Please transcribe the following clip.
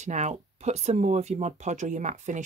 Now put some more of your Mod Podge or your matte finish.